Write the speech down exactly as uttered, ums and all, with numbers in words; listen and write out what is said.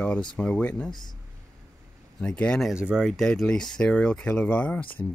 God is my witness. And again, it is a very deadly serial killer virus. In